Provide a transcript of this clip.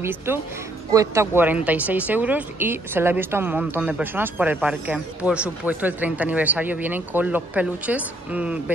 Visto, cuesta 46 euros y se la ha visto a un montón de personas por el parque. Por supuesto, el 30 aniversario viene con los peluches.